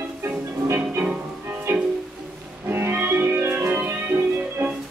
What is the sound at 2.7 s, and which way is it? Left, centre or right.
Music, right.